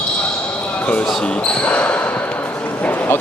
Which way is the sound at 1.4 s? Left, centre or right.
Left.